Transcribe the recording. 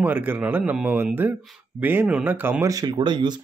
இருக்கிறனால நம்ம வந்து வேணும்னா கமர்ஷியல் கூட யூஸ்.